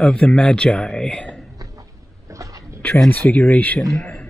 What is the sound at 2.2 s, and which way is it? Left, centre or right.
Dog, right.